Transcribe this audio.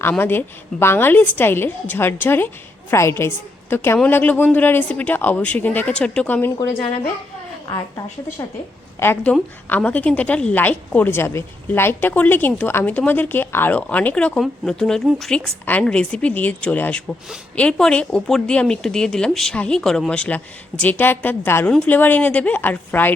আমাদের বাঙালি স্টাইলের ঝরঝরে ফ্রাইড রাইস। তো কেমন লাগলো বন্ধুরা রেসিপিটা অবশ্যই কিন্তু একটা ছোট্ট কমেন্ট করে জানাবে। আর তার সাথে সাথে একদম আমাকে কিন্তু একটা লাইক করে যাবে। লাইকটা করলে কিন্তু আমি তোমাদেরকে আরও অনেক রকম নতুন নতুন tricks and recipe দিয়ে চলে আসবো। এরপরে ওপর দিয়ে আমি একটু দিয়ে দিলাম শাহি গরম মশলা, যেটা একটা দারুণ ফ্লেভার এনে দেবে আর ফ্রাইড।